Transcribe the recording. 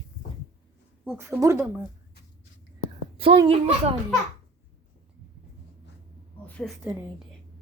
Yoksa burada mı? Son 20 saniye. O ses de neydi?